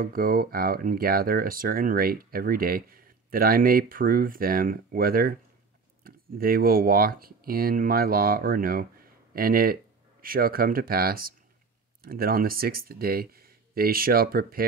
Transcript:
Go out and gather a certain rate every day, that I may prove them whether they will walk in my law or no. And it shall come to pass that on the sixth day they shall prepare.